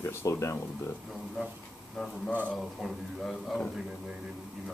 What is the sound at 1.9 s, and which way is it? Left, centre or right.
A man's voice, centre.